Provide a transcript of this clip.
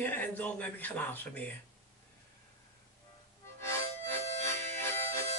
En dan heb ik geen haast meer.